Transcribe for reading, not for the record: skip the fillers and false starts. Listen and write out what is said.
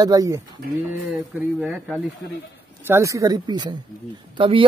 भाई ये करीब है 40 करीब, 40 के करीब पीस हैं। तो अभी।